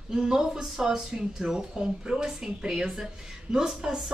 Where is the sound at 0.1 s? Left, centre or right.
Centre.